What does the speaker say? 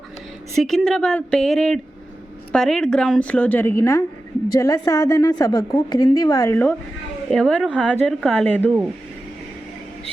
Secunderabad parade గ్రౌండ్స్లో జరిగిన జలసాధన సభకు క్రింది వారిలో ఎవరు హాజరు కాలేదు?